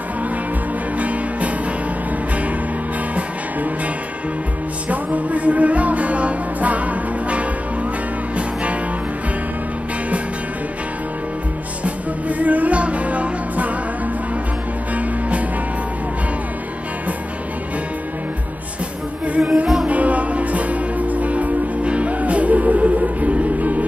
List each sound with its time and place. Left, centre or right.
0.9 s music: right
4.8 s music: right
11.8 s music: right
15.0 s music: right
19.2 s music: right